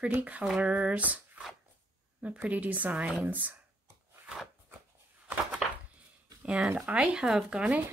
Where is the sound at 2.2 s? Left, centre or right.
Right.